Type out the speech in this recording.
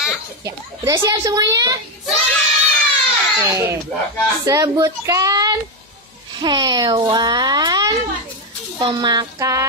Ya, udah siap semuanya? Oke. Sebutkan hewan pemakan.